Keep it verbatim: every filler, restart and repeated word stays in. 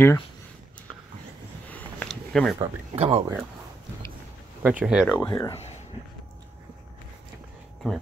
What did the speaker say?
Here. Come here, puppy. Come over here. Put your head over here. Come here.